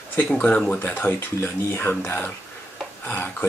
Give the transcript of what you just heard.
فکر می‌کنم مدت‌های طولانی هم در.